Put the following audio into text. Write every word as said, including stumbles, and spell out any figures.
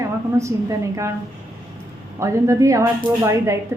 আমার কোনো চিন্তা নেই, কারণ অজন্তাদি আমার পুরো বাড়ির দায়িত্ব।